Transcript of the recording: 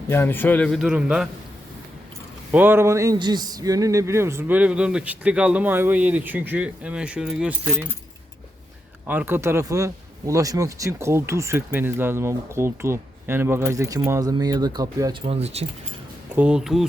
Yani şöyle bir durumda bu arabanın en cins yönü ne biliyor musunuz? Böyle bir durumda kilitli kaldı mı ayvayı yedik. Çünkü hemen şöyle göstereyim. Arka tarafı ulaşmak için koltuğu sökmeniz lazım ama bu koltuğu. Yani bagajdaki malzemeyi ya da kapıyı açmanız için koltuğu.